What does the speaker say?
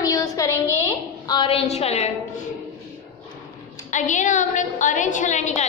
Use करेंगे orange colour. Again हमने orange colour निकाला।